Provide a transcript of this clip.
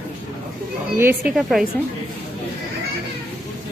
ये इसके क्या प्राइस है?